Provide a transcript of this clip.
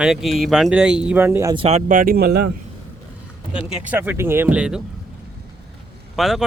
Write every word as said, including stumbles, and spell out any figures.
ఆయనకి ఈ బండి ఈ బండి అది షార్ట్ బాడీ, మళ్ళా దానికి ఎక్స్ట్రా ఫిట్టింగ్ ఏం లేదు. పదకొండు.